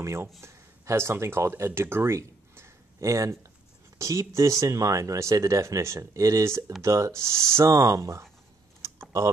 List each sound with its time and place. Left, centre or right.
0.0 s a man's voice: right
8.8 s typing: right